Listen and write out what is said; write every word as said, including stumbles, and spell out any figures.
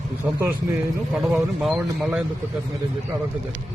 సంతోష్ని, కొండబాబుని, మావాడిని మళ్ళా ఎందుకు కొట్టారు మీరు అని చెప్పి అడగటం జరిగింది.